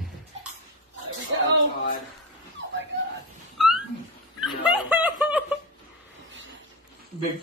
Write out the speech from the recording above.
There we go. Oh, God. Oh my God. No. Big.